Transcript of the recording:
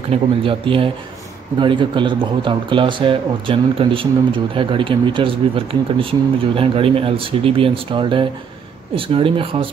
देखने को मिल जाती है। गाड़ी का कलर बहुत आउट क्लास है और जेन्युइन कंडीशन में मौजूद है। गाड़ी के मीटर्स भी वर्किंग कंडीशन में मौजूद हैं। गाड़ी में LCD भी इंस्टॉल्ड है। इस गाड़ी में ख़ास।